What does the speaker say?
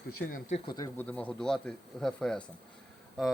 Исключением тих, котрих будемо годувати ГФСом.